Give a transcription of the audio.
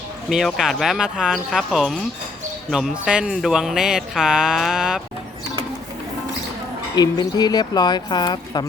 มีโอกาสแวะมาทานครับผมหนมเส้นดวงเนตรครับ อิ่มเป็นที่เรียบร้อยครับสำ